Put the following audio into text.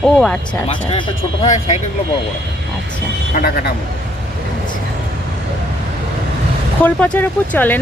ও আচ্ছা আচ্ছা। মাঝখানে একটা ছোট হয়, সাইডেগুলো বড় বড় হয়। আচ্ছা। কাটা কাটা মতো। আচ্ছা, খোল পচার ওপর চলে।